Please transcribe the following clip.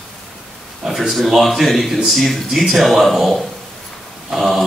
After it's been locked in, you can see the detail level.